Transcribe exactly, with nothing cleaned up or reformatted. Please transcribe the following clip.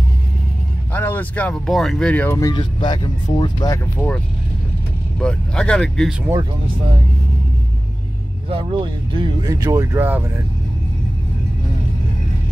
I know this is kind of a boring video, me just back and forth, back and forth. But I gotta do some work on this thing, because I really do enjoy driving it.